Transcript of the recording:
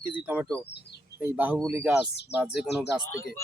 KG tomato এই বাহুবলী গাছ বা যে কোনো গাছ থেকে।